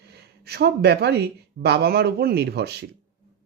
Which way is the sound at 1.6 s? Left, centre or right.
Right.